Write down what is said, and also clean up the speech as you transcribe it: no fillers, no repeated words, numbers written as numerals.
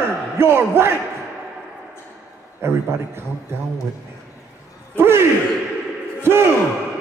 Your rank. Everybody count down with me. 3, 2.